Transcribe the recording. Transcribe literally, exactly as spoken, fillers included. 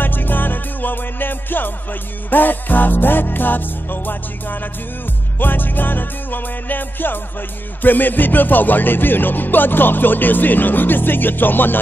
What you gonna do when them come for you? Bad cops, bad cops. Oh, what you gonna do? What you gonna do when them come for you? Framing people for a living, bad cops you're dissing. They say it's a man.